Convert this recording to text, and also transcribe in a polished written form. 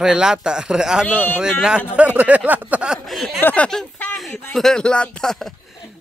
Relata, no, Renata, relata. Relata.